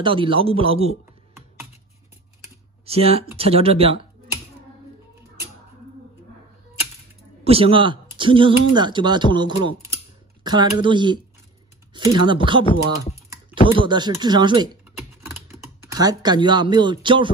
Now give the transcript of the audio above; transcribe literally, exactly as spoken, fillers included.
到底牢固不牢固？先瞧瞧这边，不行啊，轻轻松松的就把它捅了个窟窿。看来这个东西非常的不靠谱啊，妥妥的是智商税，还感觉啊没有胶水。